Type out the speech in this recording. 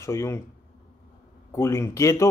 Soy un culo inquieto.